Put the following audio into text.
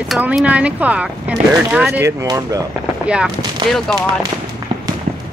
It's only 9 o'clock, and they're just getting warmed up. Yeah, it'll go on.